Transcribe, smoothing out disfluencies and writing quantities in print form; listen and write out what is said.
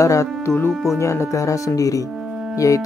Barat dulu punya negara sendiri, yaitu.